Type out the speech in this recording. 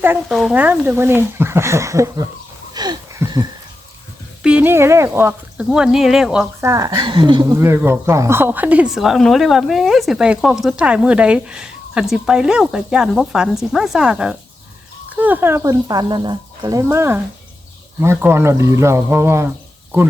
แต่งโตวงามเด้อมื้อนี้ ปีนี้เลขออก งวดนี้เลขออกซ่า เลขออกก็ ออกวันที่ 2 หนูเลยว่าแม่สิไปโค้งสุดท้ายมื้อใด คันสิไปเร็วก็ย้านบ่ฝัน สิมาช้าก็คือหาเพิ่นฝันนั่นน่ะ ก็เลยมา มาก่อนน่ะดีแล้ว เพราะว่าคุณ